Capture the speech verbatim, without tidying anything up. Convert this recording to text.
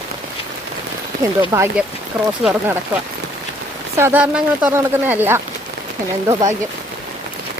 എന്തോ ഭാഗ്യം, ക്രോസ് തുറന്ന് കിടക്കുക. സാധാരണ അങ്ങനെ തുറന്ന് കിടക്കുന്നതല്ല. പിന്നെ എന്തോ ഭാഗ്യം.